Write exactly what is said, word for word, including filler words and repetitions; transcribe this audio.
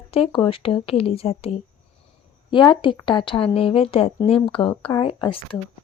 प्रत्येक गोष्ट केली जाते. या तिखटाच्या नैवेद्यात नेमकं काय असतं?